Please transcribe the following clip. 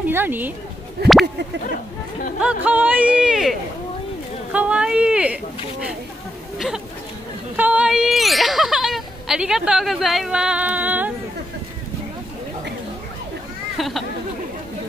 何？あ、かわいい。かわいい。かわいい。ありがとうございます。